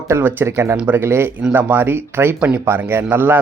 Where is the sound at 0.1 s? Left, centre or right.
Right.